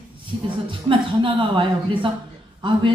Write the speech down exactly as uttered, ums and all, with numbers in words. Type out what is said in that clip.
시돼서 자꾸만 전화가 와요. 그래서 아, 왜